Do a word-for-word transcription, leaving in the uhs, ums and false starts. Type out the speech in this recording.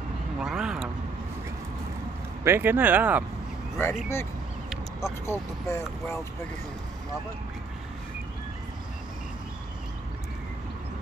Wow. Big, isn't it, that? Very big. That's called the world's biggest rabbit.